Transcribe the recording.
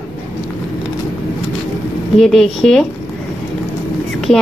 ये देखिए, इसके।